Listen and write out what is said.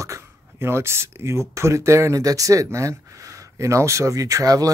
You know, it's, you put it there and that's it, man. You know, so if you're traveling,